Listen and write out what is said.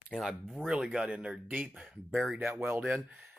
And I really got in there deep, buried that weld in.